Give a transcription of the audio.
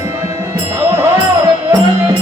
सावध हो.